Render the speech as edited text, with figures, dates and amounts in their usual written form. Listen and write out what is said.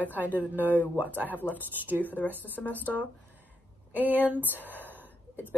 I kind of know what I have left to do for the rest of the semester, and it's